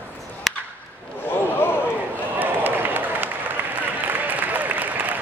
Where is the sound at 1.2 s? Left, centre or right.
Left.